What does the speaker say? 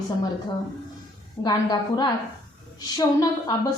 Samarth. गाणगापुरात Shaunak.